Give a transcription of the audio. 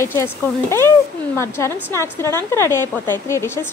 చేసుకుంటే మధ్యాహ్నం స్నాక్స్ తినడానికి రెడీ అయిపోతాయి. 3 డిషెస్.